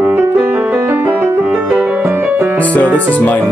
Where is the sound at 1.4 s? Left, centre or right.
Centre.